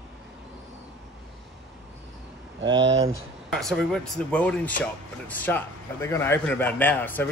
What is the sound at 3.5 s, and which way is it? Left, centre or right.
A man's voice, centre.